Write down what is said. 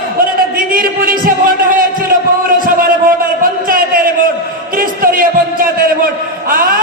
বলে এটা দিদির পুলিশে ভোট হয়েছিল, পৌরসভার ভোট আর পঞ্চায়েতের ভোট, ত্রিস্তরীয় পঞ্চায়েতের ভোট। আর।